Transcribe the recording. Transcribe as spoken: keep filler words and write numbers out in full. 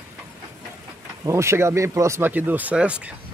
Vamos chegar bem próximo aqui do Sesc.